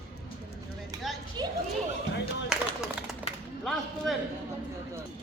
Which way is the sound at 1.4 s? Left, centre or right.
Centre.